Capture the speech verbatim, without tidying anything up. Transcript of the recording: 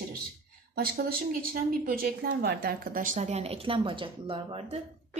Başkalaşım geçiren bir böcekler vardı arkadaşlar. Yani eklem bacaklılar vardı.